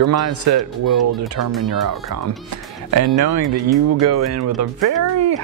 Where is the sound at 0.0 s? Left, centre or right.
Right.